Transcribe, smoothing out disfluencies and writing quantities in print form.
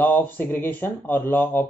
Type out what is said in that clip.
Law of segregation or law of